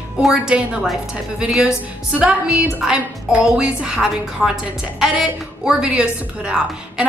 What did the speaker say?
Or day in the life type of videos. So that means I'm always having content to edit or videos to put out. And